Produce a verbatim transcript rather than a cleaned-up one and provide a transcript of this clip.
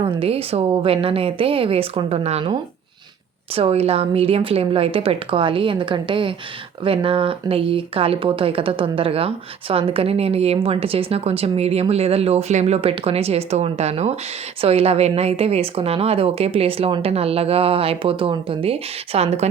ఉంది. సో వెన్ననైతే వేసుకుంటున్నాను. సో ఇలా మీడియం ఫ్లేమ్లో అయితే పెట్టుకోవాలి, ఎందుకంటే వెన్న నెయ్యి కాలిపోతాయి కదా తొందరగా. సో అందుకని నేను ఏం వంట చేసినా కొంచెం మీడియం లేదా లో ఫ్లేమ్లో పెట్టుకునే చేస్తూ ఉంటాను. సో ఇలా వెన్న అయితే వేసుకున్నాను. అది ఒకే ప్లేస్లో ఉంటే నల్లగా అయిపోతూ ఉంటుంది. సో అందుకని.